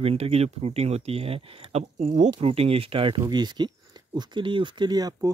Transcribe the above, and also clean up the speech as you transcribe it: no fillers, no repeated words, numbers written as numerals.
Winter की जो fruiting होती है, अब वो फ्रूटिंग स्टार्ट होगी इसकी। उसके लिए आपको।